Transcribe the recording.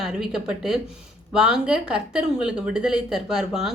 அறிவிக்கப்பட்டு, வாங்க கர்த்தர் உங்களுக்கு விடுதலை தருவார், வாங்க.